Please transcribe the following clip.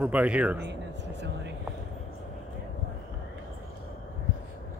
Over by here. Maintenance facility.